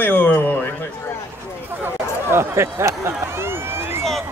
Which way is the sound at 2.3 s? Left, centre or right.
Right.